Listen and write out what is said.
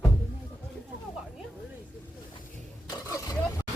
아니야?